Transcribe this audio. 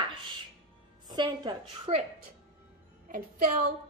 Santa tripped and fell.